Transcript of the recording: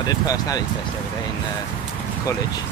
I did personality test the other day in college.